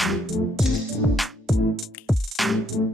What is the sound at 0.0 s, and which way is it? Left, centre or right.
Music, centre.